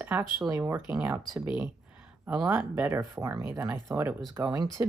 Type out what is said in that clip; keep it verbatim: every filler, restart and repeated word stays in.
Actually working out to be a lot better for me than I thought it was going to.